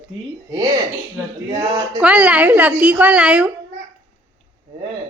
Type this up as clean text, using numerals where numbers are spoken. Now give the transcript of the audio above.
હે? કોણ લાવ્યું લકી? કોણ લાવ્યું? હે.